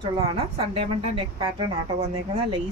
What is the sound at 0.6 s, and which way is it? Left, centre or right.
Speech, right.